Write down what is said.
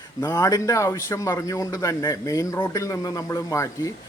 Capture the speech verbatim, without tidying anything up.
നാടിന്റെ ആവശ്യം അറിഞ്ഞുകൊണ്ട് തന്നെ മെയിൻ റോട്ടിൽ നിന്ന് നമ്മൾ മാറ്റി.